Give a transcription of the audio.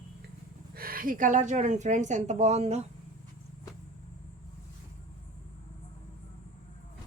ఈ కలర్ చూడండి ఫ్రెండ్స్ ఎంత బాగుందో.